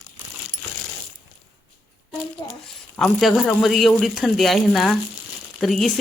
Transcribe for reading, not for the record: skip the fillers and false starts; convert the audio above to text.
आमच्या घरामध्ये एवढी थंडी आहे ना, तर.